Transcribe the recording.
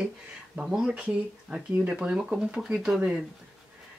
Vamos aquí le ponemos como un poquito de.